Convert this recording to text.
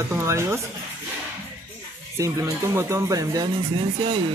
Datos no válidos. Se implementó un botón para enviar una incidencia y